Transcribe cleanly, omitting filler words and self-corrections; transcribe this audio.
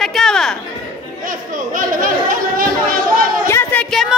Acaba. Ya se quemó.